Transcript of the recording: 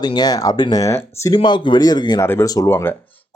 அப்படின்னு சினிமாவுக்கு வெளியே இருக்கீங்க நிறைய பேர் சொல்லுவாங்க.